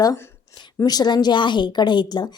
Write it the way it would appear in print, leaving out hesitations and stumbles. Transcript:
मिश्रण जे आहे कढईतलं.